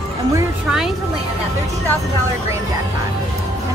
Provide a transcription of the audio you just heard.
And we're trying to land that $13,000 grand jackpot.